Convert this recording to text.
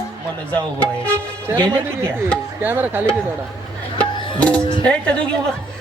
म्हणून जाऊ बुवा हे. गेले किती? कॅमेरा खाली घे थोडा. ए, त्या दोघी उभं.